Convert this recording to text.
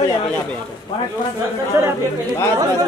यहाँ पे, यहाँ पे, यहाँ पे। सर यहाँ पे। बस बस।